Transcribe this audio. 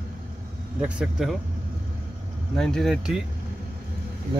देख सकते हो 1980।